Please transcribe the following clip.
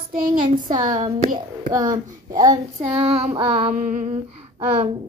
And some.